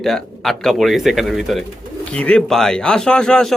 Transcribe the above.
এটা আটকা পড়ে গেছে এখানের ভিতরে। কি রে ভাই, আসো আসো আসো।